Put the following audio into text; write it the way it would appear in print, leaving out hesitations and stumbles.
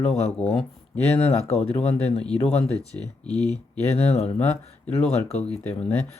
1로 가고 얘는 아까 어디로 간다 했노? 2로 간다 했지. 2. 얘는 얼마? 1로 갈 거기 때문에.